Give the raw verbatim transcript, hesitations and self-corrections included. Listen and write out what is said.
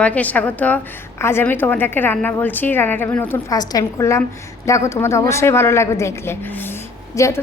সবাইকে স্বাগত। আজ আমি তোমাদেরকে রান্না বলছি। রান্নাটা আমি নতুন ফার্স্ট টাইম করলাম। দেখো, তোমাদের অবশ্যই ভালো লাগবে দেখলে। যেহেতু।